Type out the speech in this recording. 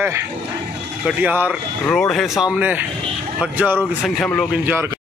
Katihar road है सामने, हजारों की संख्या में लोग इंतजार।